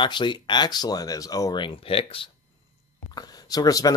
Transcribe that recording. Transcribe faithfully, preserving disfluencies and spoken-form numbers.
Actually excellent as O-ring picks. So we're gonna spend